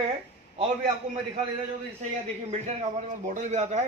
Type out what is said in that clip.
है। और भी आपको मैं दिखा देना चाहूँ, जैसे यह देखिए मिल्टन का हमारे पास बॉटल भी आता है।